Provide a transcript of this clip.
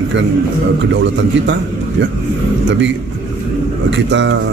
Kedaulatan kita, ya. Tapi kita.